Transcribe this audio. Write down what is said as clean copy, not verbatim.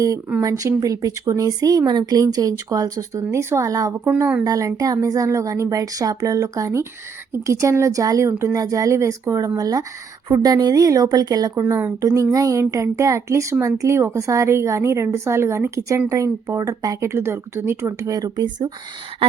మనిషిని పిలిపించుకునేసి మనం క్లీన్ చేయించుకోవాల్సి వస్తుంది. సో అలా అవ్వకుండా ఉండాలంటే అమెజాన్లో కానీ బయట షాప్లలో కానీ కిచెన్లో జాలి ఉంటుంది. ఆ జాలి వేసుకోవడం వల్ల ఫుడ్ అనేది లోపలికి వెళ్ళకుండా ఉంటుంది. ఇంకా ఏంటంటే at least monthly ఒకసారి కానీ రెండుసార్లు కానీ kitchen drain powder ప్యాకెట్లు దొరుకుతుంది, 25 రూపీస్.